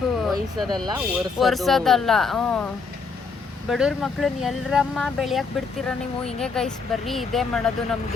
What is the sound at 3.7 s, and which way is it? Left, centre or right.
Speech, centre.